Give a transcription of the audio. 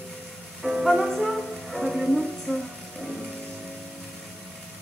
А назад оглянуться боюсь.